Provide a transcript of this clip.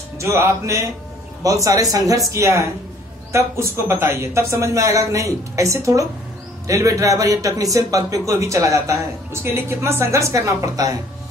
जो आपने बहुत सारे संघर्ष किया है, तब उसको बताइए, तब समझ में आएगा कि नहीं ऐसे थोड़ा रेलवे ड्राइवर या टेक्नीशियन पद पे कोई भी चला जाता है, उसके लिए कितना संघर्ष करना पड़ता है।